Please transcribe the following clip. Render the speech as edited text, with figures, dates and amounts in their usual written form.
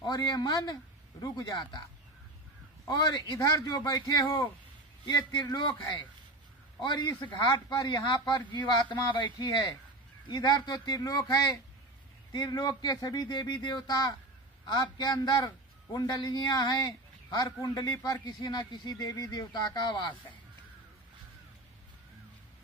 और ये मन रुक जाता। और इधर जो बैठे हो ये त्रिलोक है, और इस घाट पर यहाँ पर जीवात्मा बैठी है। इधर तो त्रिलोक है, त्रिलोक के सभी देवी देवता आपके अंदर कुंडलियां हैं, हर कुंडली पर किसी न किसी देवी देवता का वास है।